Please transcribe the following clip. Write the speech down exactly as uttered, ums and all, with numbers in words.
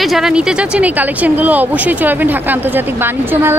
যারা নিতে চাচ্ছেন এই কালেকশনগুলো অবশ্যই চলে আসবেন ঢাকা আন্তর্জাতিক বাণিজ্য মেলা।